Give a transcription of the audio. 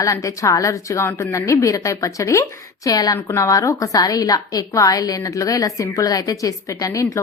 అంటే చాలా రుచిగా ఉంటుందండి బీరకాయ పచ్చడి. చేయాలనుకున్న వారు ఒకసారి ఇలా ఎక్కువ ఆయిల్ లేనట్లుగా ఇలా సింపుల్గా అయితే చేసి పెట్టండి. ఇంట్లో.